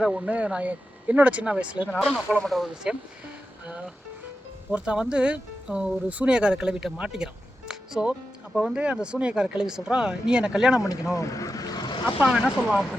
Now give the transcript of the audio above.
ஒன்று நான் என்னோடய சின்ன வயசுலேருந்து நான் ஃபாலோ பண்ணுற ஒரு விஷயம். ஒருத்தன் வந்து ஒரு சூனியக்கார கிழவிட்ட மாட்டிக்கிறான். ஸோ அப்போ வந்து அந்த சூனியக்கார கிழவி சொல்கிறான், நீ என்னை கல்யாணம் பண்ணிக்கணும். அப்போ அவன் என்ன சொல்லுவான்?